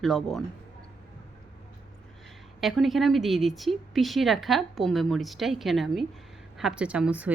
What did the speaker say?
লবণ। এখন এখানে আমি দিয়ে দিচ্ছি পিষিয়ে রাখা বোম্বে মরিচটা। এখানে আমি হাফ চা চামচ।